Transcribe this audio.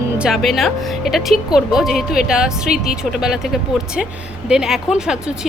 যাবে না, এটা ঠিক করব, যেহেতু এটা স্মৃতি ছোটোবেলা থেকে পড়ছে। দেন এখন সাতসুচি।